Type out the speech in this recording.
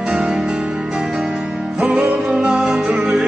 Home along the